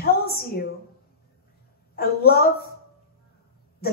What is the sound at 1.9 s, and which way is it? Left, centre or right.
Speech, left.